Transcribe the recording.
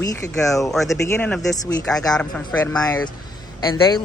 Week ago, or the beginning of this week, I got them from Fred Meyer's, and they